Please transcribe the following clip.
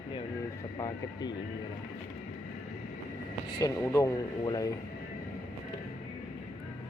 เนี่ยมีสปาเกตตี้มีอะไร เส้นอูด้งอูอะไร